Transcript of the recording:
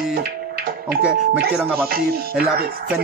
Aunque me quieran abatir, el ave.